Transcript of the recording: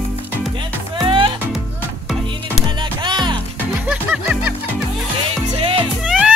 Get set! Mainit talaga! AJ!